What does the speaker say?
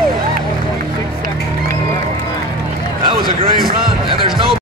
That was a great run, and there's no